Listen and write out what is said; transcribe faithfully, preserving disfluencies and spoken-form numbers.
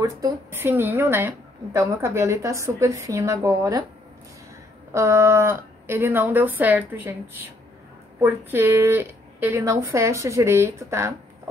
Curto, fininho, né? Então, meu cabelo ele tá super fino agora. Uh, ele não deu certo, gente, porque ele não fecha direito, tá?